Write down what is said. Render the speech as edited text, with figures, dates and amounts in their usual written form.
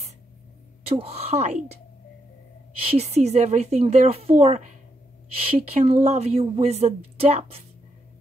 To hide. She sees everything. Therefore, she can love you with a depth.